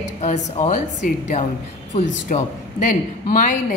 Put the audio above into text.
Us all sit down, full stop. Then my.